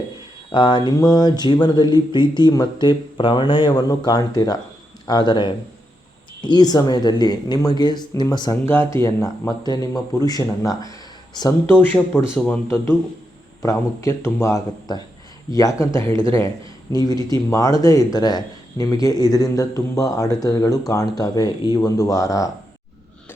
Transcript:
ನಿಮ್ಮ ಜೀವನದಲ್ಲಿ ಪ್ರೀತಿ ಮತ್ತು ಪ್ರಣಯವನ್ನು ಕಾಣ್ತೀರ. ಆದರೆ ಈ ಸಮಯದಲ್ಲಿ ನಿಮಗೆ ನಿಮ್ಮ ಸಂಗಾತಿಯನ್ನು ಮತ್ತು ನಿಮ್ಮ ಪುರುಷನನ್ನು ಸಂತೋಷಪಡಿಸುವಂಥದ್ದು ಪ್ರಾಮುಖ್ಯ ತುಂಬ ಆಗುತ್ತೆ. ಯಾಕಂತ ಹೇಳಿದರೆ, ನೀವು ಈ ರೀತಿ ಮಾಡದೇ ಇದ್ದರೆ ನಿಮಗೆ ಇದರಿಂದ ತುಂಬ ಅಡೆತಡೆಗಳು ಕಾಣ್ತವೆ ಈ ಒಂದು ವಾರ.